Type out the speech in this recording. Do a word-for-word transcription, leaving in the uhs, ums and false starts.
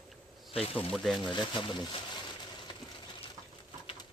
ใส่สมมดแดงเลยนะครับบัดนี้